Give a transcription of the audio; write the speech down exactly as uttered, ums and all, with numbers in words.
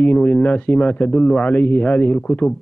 للناس ما تدل عليه هذه الكتب.